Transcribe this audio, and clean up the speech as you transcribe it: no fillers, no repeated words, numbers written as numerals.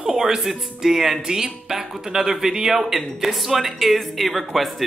Course, it's Dandy, back with another video, and this one is a requested